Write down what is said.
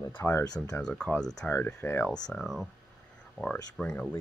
The tire sometimes will cause a tire to fail, so, or spring a leak.